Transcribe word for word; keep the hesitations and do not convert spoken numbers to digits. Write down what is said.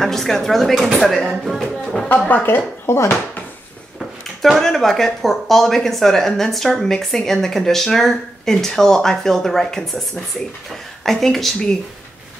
I'm just gonna throw the baking soda in a bucket. Hold on. Throw it in a bucket, pour all the baking soda, and then start mixing in the conditioner until I feel the right consistency. I think it should be